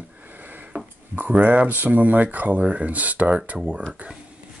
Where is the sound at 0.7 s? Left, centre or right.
Right.